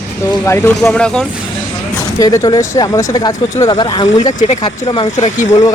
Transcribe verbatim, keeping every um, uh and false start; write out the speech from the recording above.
তো গাড়িতে উঠবো আমরা এখন। খেয়ে দিয়ে চলে এসেছে। আমাদের সাথে কাজ করছিল দাদার আঙ্গুলটা চেটে খাচ্ছিল মাংসটা, কি বলবো।